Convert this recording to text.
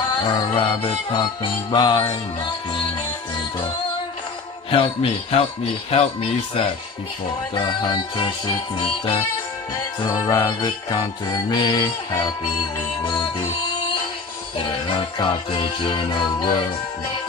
A rabbit hopping by, knocking at the door. Help me, help me, help me, said, before the hunter shoots me dead. Little rabbit, come to me, happy we will be. In a cottage in a wood.